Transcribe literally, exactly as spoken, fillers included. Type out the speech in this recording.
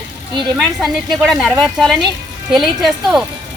ఈ డిమాండ్స్ అన్నింటినీ కూడా నెరవేర్చాలని తెలియచేస్తూ.